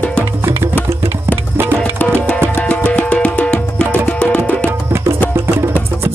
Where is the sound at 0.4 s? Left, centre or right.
Right.